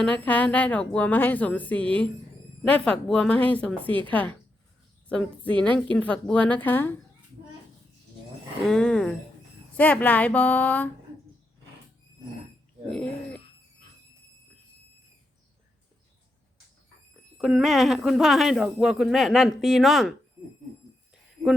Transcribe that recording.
นะคะ ได้ดอกบัวมาให้สมศรี ได้ฝักบัวมาให้สมศรีค่ะ สมศรีนั่งกินฝักบัวนะคะ แซ่บหลายบอ นี่ คุณแม่คุณพ่อให้ดอกบัวคุณแม่นั่นตีน้อง คุณ